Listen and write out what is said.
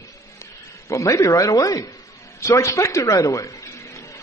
Well, maybe right away. So expect it right away.